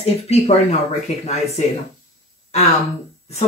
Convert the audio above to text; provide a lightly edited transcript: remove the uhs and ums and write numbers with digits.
If people are now recognizing some